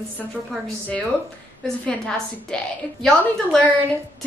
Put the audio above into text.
Central Park Zoo. It was a fantastic day. Y'all need to learn to